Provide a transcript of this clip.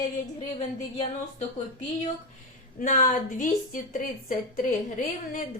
Гривень 90 копійок на 233 гривни.